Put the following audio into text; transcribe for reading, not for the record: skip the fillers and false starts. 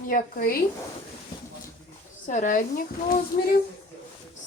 М'який, середніх розмірів.